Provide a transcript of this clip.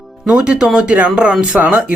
192 റൺസാണ്.